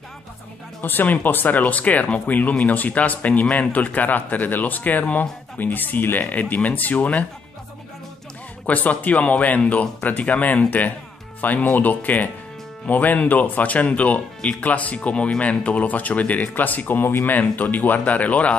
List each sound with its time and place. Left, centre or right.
0.7 s speech: left
8.6 s speech: left